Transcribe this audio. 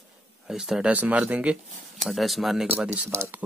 इस तरह डैश मार देंगे और डैश मारने के बाद इस बात को।